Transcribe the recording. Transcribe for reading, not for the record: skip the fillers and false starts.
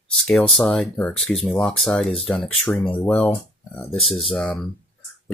Scale side, or excuse me, lock side is done extremely well. This is what